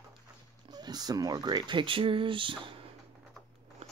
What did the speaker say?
Some more great pictures.